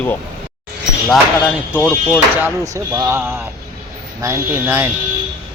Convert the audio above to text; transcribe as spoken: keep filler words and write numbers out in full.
જુઓ, લાકડાની તોડફોડ ચાલુ છે ભાઈ. Ninety nine.